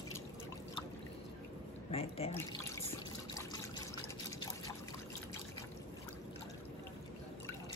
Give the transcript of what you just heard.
Right there.